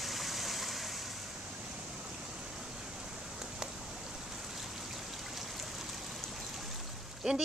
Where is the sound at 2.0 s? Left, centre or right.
Centre.